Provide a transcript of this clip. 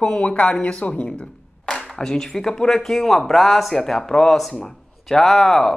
Com uma carinha sorrindo. A gente fica por aqui, um abraço e até a próxima. Tchau!